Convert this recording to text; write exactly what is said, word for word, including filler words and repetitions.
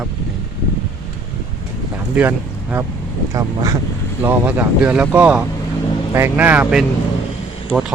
ครับ สามเดือนนะครับทำมา รอมาสามเดือนแล้วก็ แปลงหน้าเป็น ตัวท็อป